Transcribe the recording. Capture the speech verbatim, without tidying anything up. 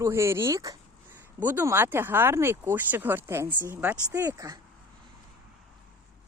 Другий рік буду мати гарний кущик гортензії. Бачите, яка?